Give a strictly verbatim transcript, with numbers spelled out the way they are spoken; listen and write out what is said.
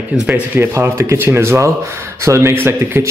It's basically a part of the kitchen as well. So it makes like the kitchen.